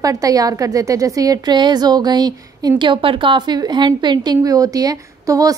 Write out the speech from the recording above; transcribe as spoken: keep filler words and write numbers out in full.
पर तैयार कर देते हैं। जैसे ये ट्रेज़ हो गई, इनके ऊपर काफ़ी हैंड पेंटिंग भी होती है, तो वो।